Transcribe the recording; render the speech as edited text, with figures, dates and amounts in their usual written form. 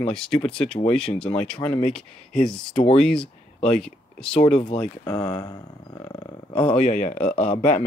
Like stupid situations and like trying to make his stories like sort of like oh yeah, Batman.